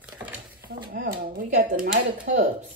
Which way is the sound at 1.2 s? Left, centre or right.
Right.